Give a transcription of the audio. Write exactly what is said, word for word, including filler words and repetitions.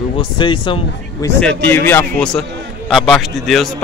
Vocês são o incentivo e a força abaixo de Deus.